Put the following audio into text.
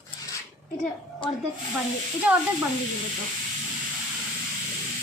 এটা অর্ধেক বানিয়ে, এটা অর্ধেক বানিয়ে গেল তো।